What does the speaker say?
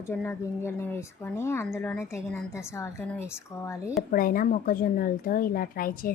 మొక్కజొన్న గింజల్ని వేసుకొని అందులోనే తగినంత సాల్ట్ను వేసుకోవాలి. ఎప్పుడైనా మొక్కజొన్నలతో ఇలా ట్రై.